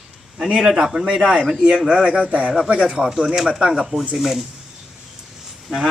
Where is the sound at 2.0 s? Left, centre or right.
Right.